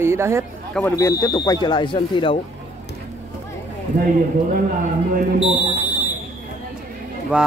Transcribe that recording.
Ý đã hết, các vận động viên tiếp tục quay trở lại sân thi đấu. Đây điểm số đang là 10-11. Và.